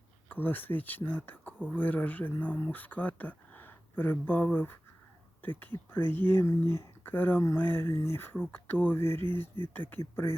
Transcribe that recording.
Класичного такого вираженого муската прибавив такі приємні карамельні, фруктові, різні такі.